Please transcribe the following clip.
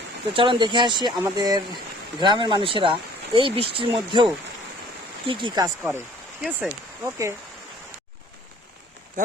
তো চলুন দেখে আসি আমাদের গ্রামের মানুষেরা এই বৃষ্টির মধ্যেও কি কি কাজ করে। ঠিক আছে, ওকে।